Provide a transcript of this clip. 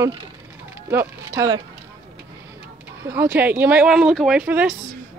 No, Tyler. Okay, you might want to look away for this.